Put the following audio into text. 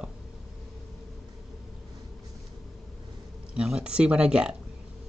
Now let's see what I get.